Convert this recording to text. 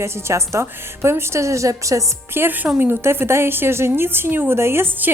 Ciasto. Powiem szczerze, że przez pierwszą minutę wydaje się, że nic się nie uda, jest